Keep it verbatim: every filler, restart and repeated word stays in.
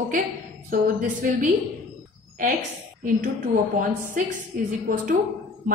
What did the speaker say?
Okay, so this will be x into two upon six is equals to.